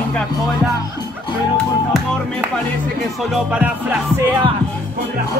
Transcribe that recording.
Coca-Cola, pero por favor me parece que solo parafrasea. Con razón.